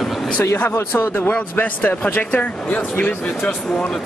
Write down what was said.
So you have also the world's best projector? Yes, we just won a